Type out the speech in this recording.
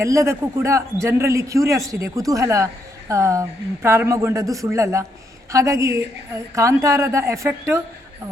ಎಲ್ಲದಕ್ಕೂ ಕೂಡ ಜನರಲ್ಲಿ ಕ್ಯೂರಿಯಾಸಿಟಿ ಇದೆ, ಕುತೂಹಲ ಪ್ರಾರಂಭಗೊಂಡದ್ದು ಸುಳ್ಳಲ್ಲ. ಹಾಗಾಗಿ ಕಾಂತಾರದ ಎಫೆಕ್ಟು.